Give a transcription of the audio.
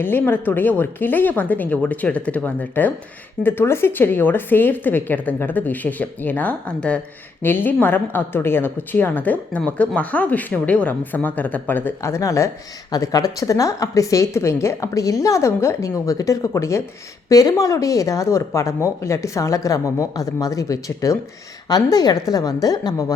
நெல்லி மரத்துடைய ஒரு கிளையை வந்து நீங்கள் ஒடிச்சு எடுத்துகிட்டு வந்துட்டு இந்த துளசி செடியோடு சேர்த்து வைக்கிறதுங்கிறது விசேஷம். ஏன்னா அந்த நெல்லி மரம் அத்துடைய அந்த குச்சியானது நமக்கு மகாவிஷ்ணுவுடைய ஒரு அம்சமாக கருதப்படுது. அதனால் அது கிடச்சதுன்னா அப்படி சேர்த்து வைங்க. அப்படி இல்லாதவங்க நீங்கள் உங்ககிட்ட இருக்கக்கூடிய பெருமாளுடைய ஏதாவது ஒரு படமோ இல்லாட்டி சாலக்கிராமமோ அது மாதிரி வச்சுட்டு அந்த இடத்துல வந்து நம்ம.